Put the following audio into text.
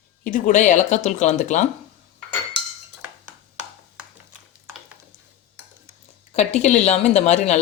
இது கூட ஏலக்காய் தூள் கலந்துக்கலாம். கட்டிகள் இல்லாமல் இந்த மாதிரி நல்லா.